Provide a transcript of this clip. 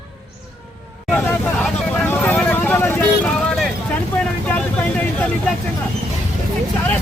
చనిపోయిన విద్యార్థి పైన ఇంత నిర్లక్ష్యంగా.